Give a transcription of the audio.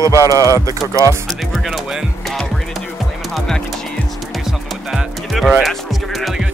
About the cook-off? I think we're gonna win. We're gonna do flaming hot mac and cheese. We're gonna do something with that. All right. It's gonna be really good.